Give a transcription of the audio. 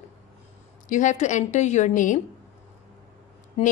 You have to enter your name.